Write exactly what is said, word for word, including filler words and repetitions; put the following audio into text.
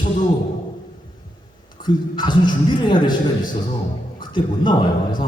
쳐도 그 가수는 준비를 해야 될 시간이 있어서 그때 못 나와요. 그래서.